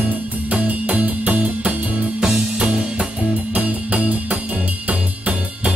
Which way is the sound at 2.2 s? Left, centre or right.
Centre.